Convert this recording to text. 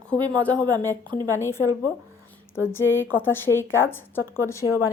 খুবই মজা হবে, আমি এক্ষুনি বানিয়ে ফেলবো। তো যেই কথা সেই কাজ, চট করে সেও বানিয়ে।